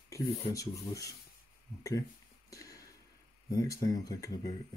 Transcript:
Keep your pencils loose, okay? The next thing I'm thinking about